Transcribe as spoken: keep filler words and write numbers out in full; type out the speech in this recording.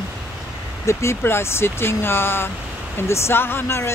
The people are sitting uh, in the Sahana.